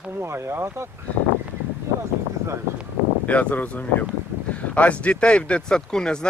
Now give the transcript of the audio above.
Допомагає, а так я звідки знаю, що. Я зрозумів. А з дітей в дитсадку не знаєте?